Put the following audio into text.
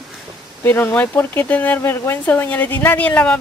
Pero no hay por qué tener vergüenza, doña Leti. Nadie la va a